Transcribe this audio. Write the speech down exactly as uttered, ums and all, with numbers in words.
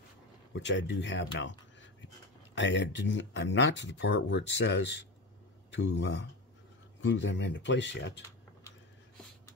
which I do have now. I didn't, I'm not to the part where it says to uh, glue them into place yet.